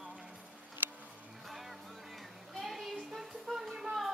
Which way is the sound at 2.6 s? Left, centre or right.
Centre.